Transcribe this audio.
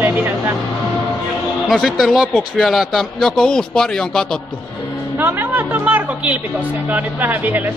Viheltää. No sitten lopuksi vielä, että joko uusi pari on katottu? No me ollaan tuon Marko Kilpikosken kanssa nyt vähän vihelletty.